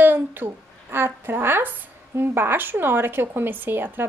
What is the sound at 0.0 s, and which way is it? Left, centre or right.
A woman's voice, right.